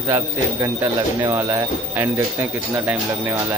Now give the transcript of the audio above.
हिसाब से 1 घंटा लगने वाला है एंड देखते हैं कितना टाइम लगने वाला है।